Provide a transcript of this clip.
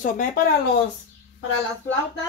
Consomé para las flautas.